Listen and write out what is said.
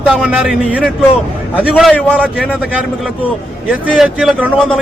ఇస్తామన్నారు ఇన్ని యూనిట్లు, అది కూడా ఇవాళ చేనేత కార్మికులకు, ఎస్సీ ఎస్టీలకు 200.